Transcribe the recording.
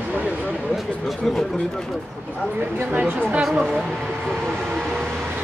Геннадьевич, осторожно.